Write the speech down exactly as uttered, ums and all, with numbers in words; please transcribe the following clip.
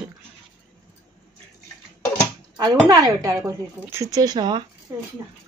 అది కూడా నానబెట్టాలి కొద్దిసేపు. స్విచ్ చేసినావా? చేసిన.